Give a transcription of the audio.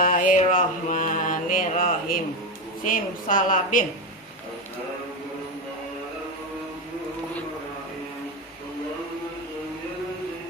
Bismillahirrahmanirrahim. Simsalabim.